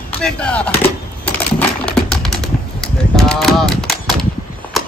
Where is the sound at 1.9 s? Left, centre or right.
Centre.